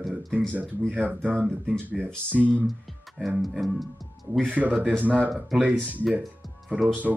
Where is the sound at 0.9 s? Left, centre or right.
Centre.